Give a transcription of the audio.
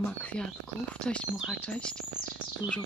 Ma kwiatków. Cześć mucha, cześć. Dużo.